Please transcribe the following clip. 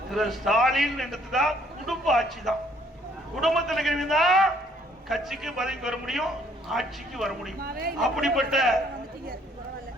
திரு ஸ்டாலின் என்றதுதான் குடும்ப ஆட்சி தான். குடும்பத்தில் இருக்கிறவங்க தான் கட்சிக்கு பதவிக்கு வர முடியும், ஆட்சிக்கு வர முடியும். அப்படிப்பட்ட.